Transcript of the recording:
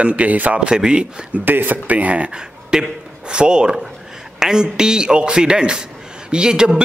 के हिसाब से भी दे सकते हैं। Tip 4, antioxidants. ये जब भी